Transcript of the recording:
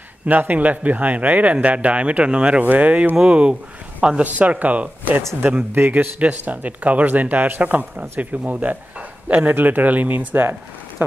Nothing left behind, right? And that diameter, no matter where you move on the circle, it's the biggest distance. It covers the entire circumference if you move that. And it literally means that.